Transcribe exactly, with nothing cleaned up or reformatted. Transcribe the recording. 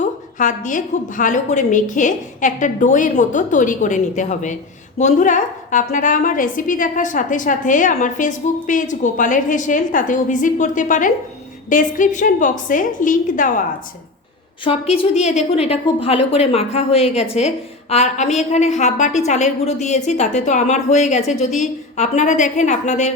হাত দিয়ে খুব ভালো করে মেখে একটা ডোয়ের মতো তৈরি করে নিতে হবে। বন্ধুরা, আপনারা আমার রেসিপি দেখার সাথে সাথে আমার ফেসবুক পেজ গোপালের হেসেল, তাতেও ভিজিট করতে পারেন। ডেসক্রিপশন বক্সে লিংক দেওয়া আছে। সব কিছু দিয়ে দেখুন এটা খুব ভালো করে মাখা হয়ে গেছে। আর আমি এখানে হাফ বাটি চালের গুঁড়ো দিয়েছি, তাতে তো আমার হয়ে গেছে। যদি আপনারা দেখেন আপনাদের।